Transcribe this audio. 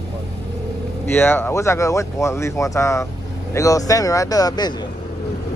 Yeah, I wish I could went at least one time. They go Sammy right there, I bet you.